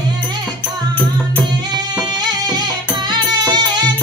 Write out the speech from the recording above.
खाने।